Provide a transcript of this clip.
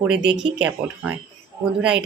করে দেখি কেমন হয়। বন্ধুরা, এটা।